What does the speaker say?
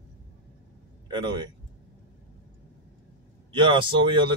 Anyway. Yeah, so we are.